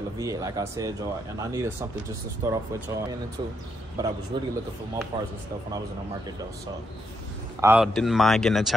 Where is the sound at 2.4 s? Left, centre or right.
Centre.